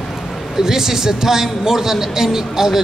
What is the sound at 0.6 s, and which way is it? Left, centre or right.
A man's voice, centre.